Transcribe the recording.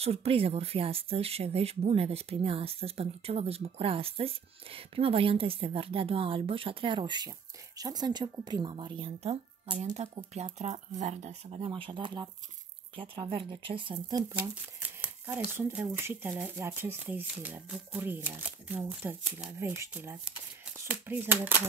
Surprize vor fi astăzi, ce vești bune veți primi astăzi, pentru ce vă veți bucura astăzi. Prima variantă este verde, a doua albă și a treia roșie. Și am să încep cu prima variantă, varianta cu piatra verde. Să vedem așadar la piatra verde ce se întâmplă, care sunt reușitele acestei zile, bucuriile, noutățile, veștile, surprizele.